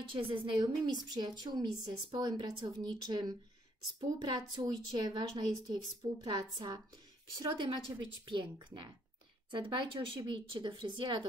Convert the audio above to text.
Ze znajomymi, z przyjaciółmi, z zespołem pracowniczym. Współpracujcie, ważna jest tutaj współpraca. W środę macie być piękne. Zadbajcie o siebie, idźcie do fryzjera, do